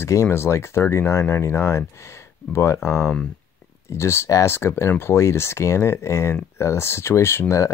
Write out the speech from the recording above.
Game is like $39.99, but you just ask an employee to scan it, and the situation that